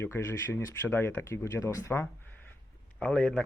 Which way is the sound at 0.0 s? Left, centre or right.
Left.